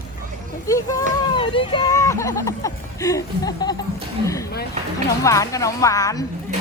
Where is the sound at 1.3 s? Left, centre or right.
Centre.